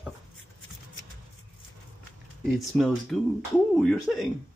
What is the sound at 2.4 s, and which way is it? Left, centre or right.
Speech, centre.